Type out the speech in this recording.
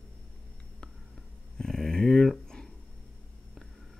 Here.